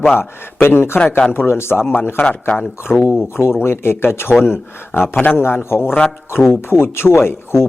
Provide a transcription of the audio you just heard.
ว่าเป็นข้าราชการพลเรือนสามัญข้าราชการครูครูโรงเรียนเอกชนพนักงานของรัฐครูผู้ช่วยครู